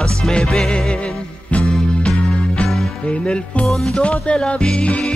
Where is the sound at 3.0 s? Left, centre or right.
Left.